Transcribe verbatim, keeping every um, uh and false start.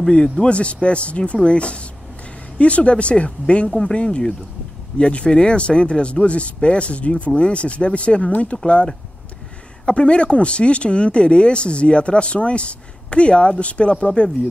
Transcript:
Duas espécies de influências. Isso deve ser bem compreendido. E a diferença entre as duas espécies de influências deve ser muito clara. A primeira consiste em interesses e atrações criados pela própria vida.